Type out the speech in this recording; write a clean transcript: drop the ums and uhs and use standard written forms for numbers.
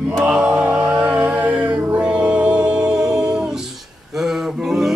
My rose, the blue.